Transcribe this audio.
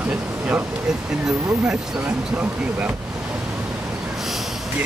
Yeah. In the roomettes that I'm talking about,